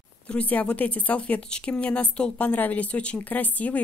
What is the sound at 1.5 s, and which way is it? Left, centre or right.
A woman's voice, left.